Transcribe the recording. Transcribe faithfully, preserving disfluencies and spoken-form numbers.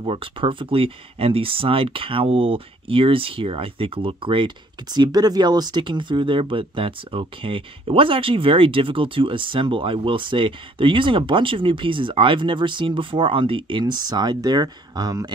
Works perfectly, and the side cowl ears here I think look great. You can see a bit of yellow sticking through there, but that's okay. It was actually very difficult to assemble, I will say. They're using a bunch of new pieces I've never seen before on the inside there, um,